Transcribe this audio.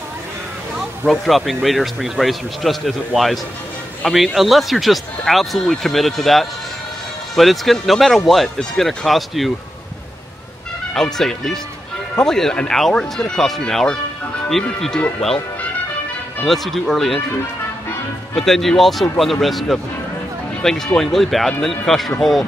Rope dropping Radiator Springs Racers just isn't wise. I mean, unless you're just absolutely committed to that. But it's gonna, no matter what, it's gonna cost you, I would say at least probably an hour. It's gonna cost you an hour, even if you do it well, unless you do early entry. But then you also run the risk of things going really bad, and then it costs your whole